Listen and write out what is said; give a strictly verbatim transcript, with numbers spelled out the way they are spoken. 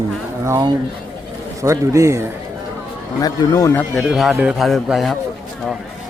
น้อง เฟิร์สอยู่นี่ น้องแนทอยู่นู่นครับ เดี๋ยวจะพาเดินพาเดินไปครับก็